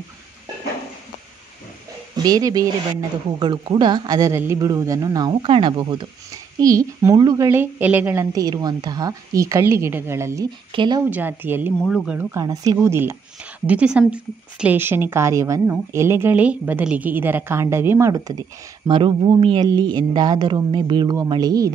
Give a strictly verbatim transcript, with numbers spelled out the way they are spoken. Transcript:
ಬೇರೆ ಬೇರೆ ಬಣ್ಣದ ಹೂಗಳು ಕೂಡ ಅದರಲ್ಲಿ ಬಿಡುವುದನ್ನು ನಾವು ಕಾಣಬಹುದು. ಈ ಮುಳ್ಳುಗಳೇ ಎಲೆಗಳಂತೆ ಇರುವಂತಹ ಈ ಕಳ್ಳಿ ಗಿಡಗಳಲ್ಲಿ ಕೆಲವು ಜಾತಿಯಲ್ಲಿ ಮುಳ್ಳುಗಳು ಕಾಣಸಿಗುವುದಿಲ್ಲ. ದ್ಯುತಿಸಂಶ್ಲೇಷಣೆ ಕಾರ್ಯವನ್ನು ಎಲೆಗಳೇ ಬದಲಿಗೆ ಇದರ ಕಾಂಡವೇ ಮಾಡುತ್ತದೆ. ಮರುಭೂಮಿಯಲ್ಲಿ ಎಂದಾದರೊಮ್ಮೆ ಬೀಳುವ ಮಳೆಯೇ.